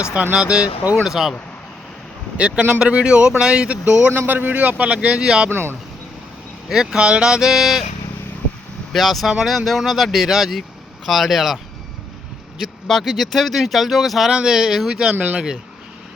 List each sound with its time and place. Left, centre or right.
0.0 s speech: right
1.0 s speech: centre
2.4 s speech: right
4.3 s speech: right; by 5.5 s centre
5.5 s speech: right
6.7 s speech: centre
8.9 s speech: centre
12.9 s speech: centre
15.1 s speech: right